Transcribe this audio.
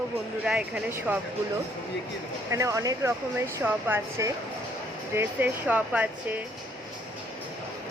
বন্ধুরা, এখানে শপগুলো, এখানে অনেক রকমের শপ আছে, ড্রেসের শপ আছে।